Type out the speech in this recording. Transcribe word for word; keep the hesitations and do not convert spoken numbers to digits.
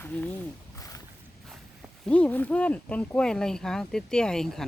นี่ นี่เพื่อนๆต้นกล้วยอะไรคะเตี้ยๆเองค่ะ